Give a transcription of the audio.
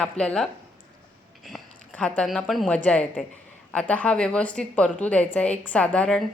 आपल्याला खाताना पण मजा येते. आता हा व्यवस्थित परतू द्यायचा आहे. एक साधारण.